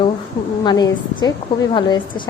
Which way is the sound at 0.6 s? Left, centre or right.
Centre.